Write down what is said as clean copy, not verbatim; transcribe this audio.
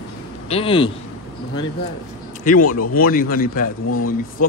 The honey patch. He want the horny honey patch, the one when you fuck.